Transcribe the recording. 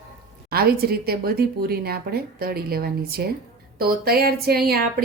આવી જ રીતે બધી પૂરીને આપણે તળી લેવાની છે. તો તૈયાર છે અહીંયા આપણી.